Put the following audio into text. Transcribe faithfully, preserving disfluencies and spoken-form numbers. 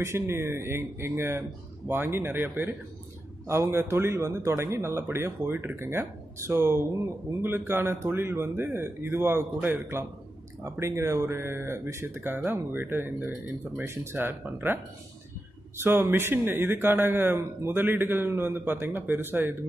Machine எங் எங்கே வாங்கி நிறைய பேர் அவங்க தொழில் வந்து தொடங்கி நல்லபடியாக போயிட்டுருக்குங்க. ஸோ உங் உங்களுக்கான தொழில் வந்து இதுவாக கூட இருக்கலாம் அப்படிங்கிற ஒரு விஷயத்துக்காக தான் உங்கள்கிட்ட இந்த இன்ஃபர்மேஷன் ஷேர் பண்ணுறேன். ஸோ மிஷின் இதுக்கான முதலீடுகள்னு வந்து பார்த்திங்கன்னா பெருசாக எதுவுமே.